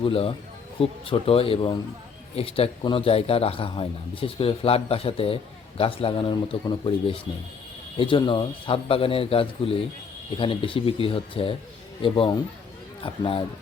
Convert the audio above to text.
গুলো খুব ছোট এবং এক্সট্রা কোনো জায়গা রাখা হয় না। বিশেষ করে ফ্ল্যাট বাসাতে গাছ লাগানোর মতো কোনো পরিবেশ নেই। এই জন্য ছাদ বাগানের গাছগুলি এখানে বেশি বিক্রি হচ্ছে এবং আপনার।